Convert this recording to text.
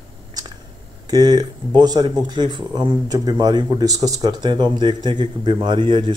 कि बहुत सारी मुख्तलिफ हम जब बीमारियों को डिस्कस करते हैं तो हम देखते हैं कि एक बीमारी है।